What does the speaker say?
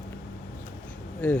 Evet.